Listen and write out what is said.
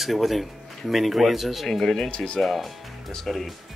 What the main ingredients is? Ingredients is basically.